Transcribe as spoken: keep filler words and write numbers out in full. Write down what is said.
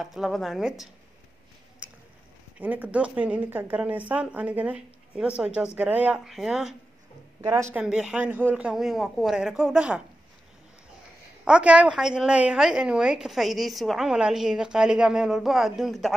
Labadan mid ininka dooqiin, ininka garanaysaan, anigana ila soo joos gareeya. Yaa garaashkan biixaan, hoolkan weyn waa ku wareera kow dhaha. Okay, waxaa idin leeyahay anyway, ka faa'iidaysi wacan walaalahayga qaaliga, meel walbo adduunka.